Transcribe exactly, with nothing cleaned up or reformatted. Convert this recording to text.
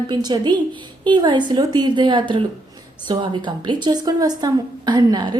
అనిపించేది ఈ వయసులో తీర్థయాత్రలు. సో అవి కంప్లీట్ చేసుకుని వస్తాము అన్నారు.